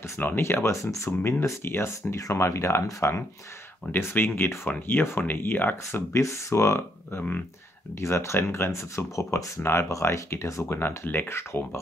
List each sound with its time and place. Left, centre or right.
0.4 s speech: left
1.6 s speech: left
2.1 s speech: left
3.9 s speech: left
9.6 s speech: left
9.8 s speech: left
11.1 s speech: left